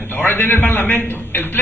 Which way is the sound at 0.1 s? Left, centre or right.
Left.